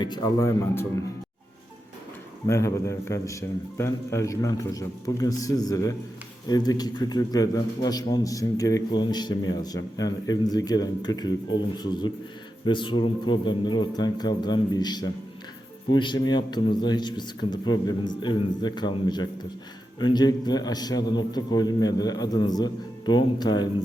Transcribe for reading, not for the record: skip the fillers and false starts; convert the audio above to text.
Allah'a emanet olun. Merhaba değerli kardeşlerim. Ben Ercüment Hoca. Bugün sizlere evdeki kötülüklerden ulaşmanız için gerekli olan işlemi yazacağım. Yani evinize gelen kötülük, olumsuzluk ve sorun problemleri ortadan kaldıran bir işlem. Bu işlemi yaptığımızda hiçbir sıkıntı probleminiz evinizde kalmayacaktır. Öncelikle aşağıda nokta koyduğum yerlere adınızı, doğum tarihinizi,